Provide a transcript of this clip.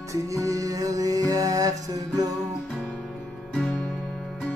Till the afterglow.